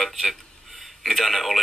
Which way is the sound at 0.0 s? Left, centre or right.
Centre.